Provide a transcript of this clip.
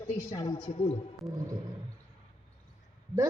શક્તિશાળી છે. બોલો.